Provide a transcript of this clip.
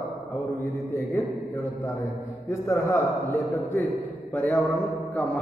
ಅವರು ಈ ರೀತಿಯಾಗಿ ಹೇಳುತ್ತಾರೆ. इस तरह लेखक जी पर्यावरण का.